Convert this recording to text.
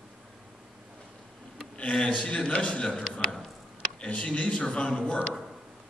And she didn't know she left her phone. And she needs her phone to work.